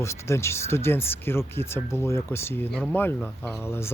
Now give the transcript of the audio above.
В студентські роки це було якось і нормально, але